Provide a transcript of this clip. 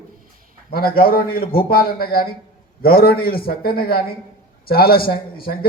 మన గౌరవనీయులు భూపాలన్న కానీ, గౌరవనీయులు సత్యన్న కానీ, చాలా శంకర్.